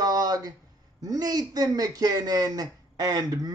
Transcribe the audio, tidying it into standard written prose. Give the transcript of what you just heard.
Nathan MacKinnon, and